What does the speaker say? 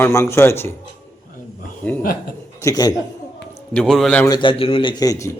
আমার মাংস আছে, চিকেন। দুপুরবেলা আমরা চারজন মিলে খেয়েছি।